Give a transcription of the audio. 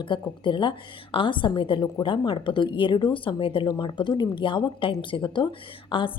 ಮಲ್ಗಕ್ಕೆ ಹೋಗ್ತಿರಲ್ಲ, ಆ ಸಮಯದಲ್ಲೂ ಕೂಡ ಮಾಡ್ಬೋದು. ಎರಡೂ ಸಮಯದಲ್ಲೂ ಮಾಡ್ಬೋದು. ನಿಮ್ಗೆ ಯಾವಾಗ ಟೈಮ್ ಸಿಗುತ್ತೋ ಆ.